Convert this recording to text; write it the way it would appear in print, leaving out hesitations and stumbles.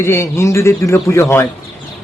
যে হিন্দুদের দুর্গাপুজো হয়।